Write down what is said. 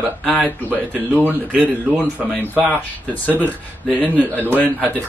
بقعت وبقت اللون غير اللون، فما ينفعش تتصبغ لأن الألوان هتختلف.